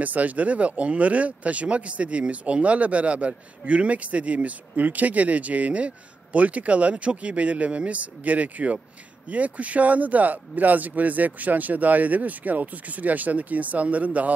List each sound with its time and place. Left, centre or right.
0.0 s speech: right